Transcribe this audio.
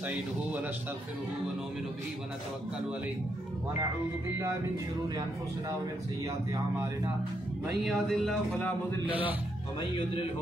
نستعينه ونستغفره ونؤمن به ونتوكل عليه ونعوذ بالله من شرور أنفسنا ومن سيئات أعمالنا. من يهد الله فلا مضل له ومن يضلله۔